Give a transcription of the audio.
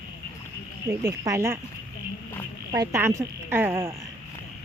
เด็กๆไปละ ไปตาม